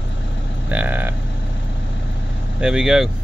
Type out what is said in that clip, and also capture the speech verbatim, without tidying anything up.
Nah. There we go.